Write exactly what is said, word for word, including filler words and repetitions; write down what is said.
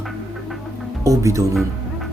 O bidonun.